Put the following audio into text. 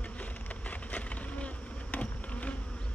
(no speech)